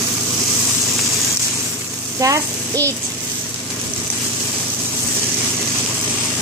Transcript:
That's it.